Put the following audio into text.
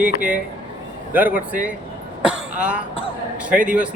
કે દર વર્ષે આ ક્ષય દિવસ.